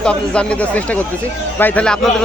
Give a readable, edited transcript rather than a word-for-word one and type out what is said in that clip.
তো আপনি জানিয়ে দেওয়ার চেষ্টা করতেছি। ভাই, তাহলে আপনাদের।